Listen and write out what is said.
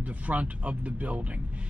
The front of the building.